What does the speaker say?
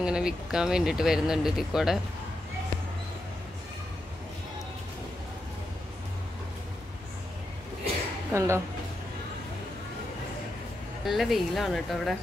ഇങ്ങനെ വിൽക്കാൻ വേണ്ടിയിട്ട് വരുന്നുണ്ട് ഇതിൽ കൂടെ. കണ്ടോ, നല്ല വെയിലാണ് കേട്ടോ ഇവിടെ.